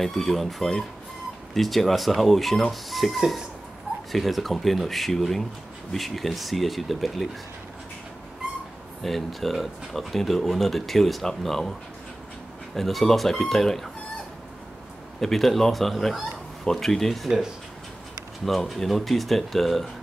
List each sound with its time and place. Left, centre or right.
0.0 s speech: centre
9.0 s speech: centre
12.7 s speech: centre
15.1 s speech: centre
18.4 s speech: centre